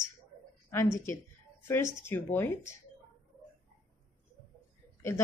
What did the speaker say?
عندي كده first cuboid.